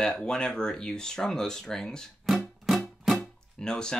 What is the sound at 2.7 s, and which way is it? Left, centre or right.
Music, centre.